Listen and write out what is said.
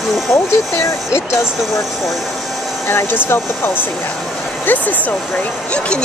You hold it there, it does the work for you. And I just felt the pulsing now. This is so great. You can